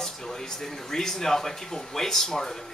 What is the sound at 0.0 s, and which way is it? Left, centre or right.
Speech, centre.